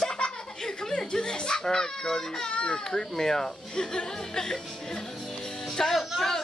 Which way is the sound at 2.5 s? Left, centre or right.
Left.